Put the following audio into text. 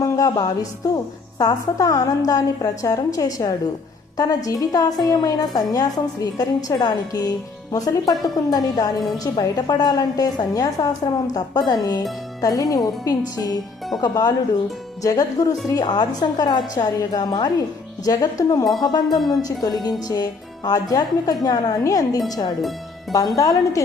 భావిస్తూ శాశ్వత ఆనందాన్ని ప్రచారం చేశాడు. తన జీవితాశయమైన సన్యాసం స్వీకరించడానికి ముసలి పట్టుకుందని, దాని నుంచి బయటపడాలంటే సన్యాసాశ్రమం తప్పదని తల్లిని ఒప్పించి ఒక బాలుడు జగద్గురు శ్రీ ఆదిశంకరాచార్యగా మారి జగత్తును మోహబంధం నుంచి తొలగించే ఆధ్యాత్మిక జ్ఞానాన్ని అందించాడు. బంధాలను.